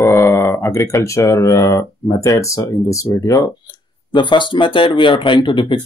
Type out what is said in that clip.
agriculture methods in this video. The first method we are trying to depict